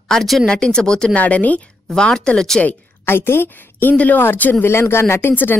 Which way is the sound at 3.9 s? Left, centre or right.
Left.